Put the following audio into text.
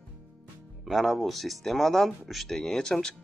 Mana bu sistemadan 3 degan yechim chiqdi.